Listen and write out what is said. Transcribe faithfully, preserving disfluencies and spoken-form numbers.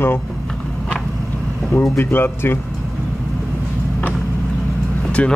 Know. We'll be glad to to know.